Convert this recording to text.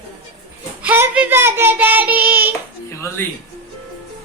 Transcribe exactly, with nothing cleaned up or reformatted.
Happy birthday, Daddy. ఎవరిది?